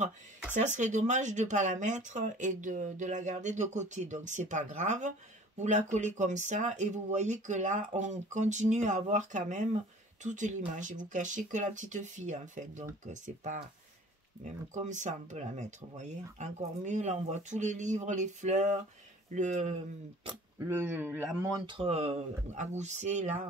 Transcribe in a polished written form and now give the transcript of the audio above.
Ça serait dommage de ne pas la mettre et de la garder de côté. Donc, c'est pas grave. Vous la collez comme ça et vous voyez que là, on continue à avoir quand même toute l'image. Et vous cachez que la petite fille, en fait. Donc, c'est pas... Même comme ça, on peut la mettre, vous voyez. Encore mieux, là, on voit tous les livres, les fleurs, la montre à gousset, là.